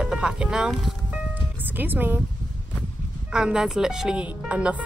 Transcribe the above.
The packet now. Excuse me. And there's literally enough.